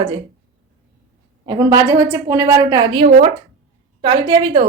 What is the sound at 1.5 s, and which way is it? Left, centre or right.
A woman's voice, centre.